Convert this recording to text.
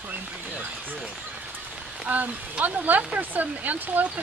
On the left are some antelope.